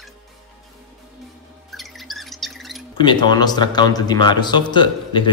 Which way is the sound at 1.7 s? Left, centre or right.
Centre.